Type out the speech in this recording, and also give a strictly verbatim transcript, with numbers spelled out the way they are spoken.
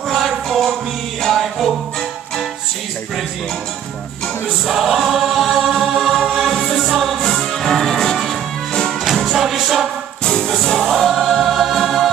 Cry for me, I hope she's pretty. The songs, the songs, Johnny Shark, the songs.